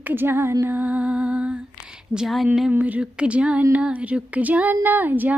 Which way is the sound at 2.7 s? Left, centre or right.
Right.